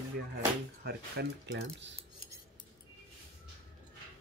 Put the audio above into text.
We are having Harken clamps.